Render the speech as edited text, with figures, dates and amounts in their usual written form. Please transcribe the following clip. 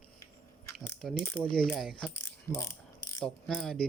ครับตัวนี้ตัวใหญ่ๆครับเหมาะตกหน้าดิน